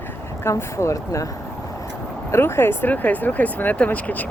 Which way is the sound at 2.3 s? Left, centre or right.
Left.